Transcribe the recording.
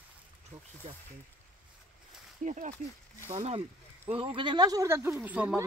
Çok sıcak çünkü. Bana o kadar nasıl orada durur bu soğuma?